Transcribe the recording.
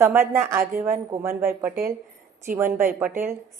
સમાજના આગેવાન ગુમાનભાઈ પટેલ, ચીમનભાઈ પટેલ.